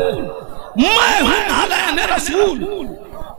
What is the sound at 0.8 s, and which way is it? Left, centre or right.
Snicker, right.